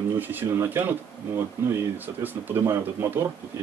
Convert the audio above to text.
Не очень сильно натянут, вот, ну и, соответственно, поднимаю этот мотор. Тут